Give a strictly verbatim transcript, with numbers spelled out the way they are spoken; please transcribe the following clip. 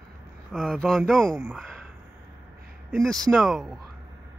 Uh, Vendome in the snow.